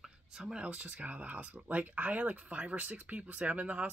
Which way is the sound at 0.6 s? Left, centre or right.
Right.